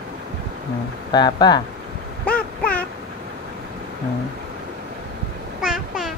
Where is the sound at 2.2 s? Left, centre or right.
Left.